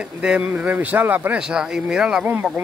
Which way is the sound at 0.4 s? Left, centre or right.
Right.